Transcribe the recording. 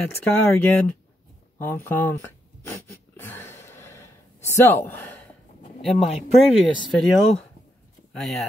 It's Car again, Hong Kong. So, in my previous video, I